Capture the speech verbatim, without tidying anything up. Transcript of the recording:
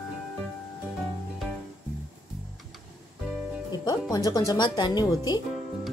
இப்போ கொஞ்சம் கொஞ்சமாக தண்ணி ஊற்றி.